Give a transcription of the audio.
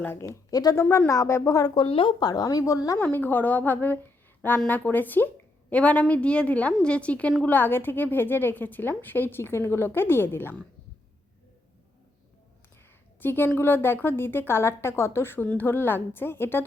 লাগে। এটা তোমরা না ব্যবহার করলেও পারো। আমি বললাম আমি ঘরোয়াভাবে রান্না করেছি। এবার আমি দিয়ে দিলাম যে চিকেনগুলো আগে থেকে ভেজে রেখেছিলাম, সেই চিকেনগুলোকে দিয়ে দিলাম। চিকেনগুলো দেখো দিতে কালারটা কত সুন্দর লাগছে। এটা।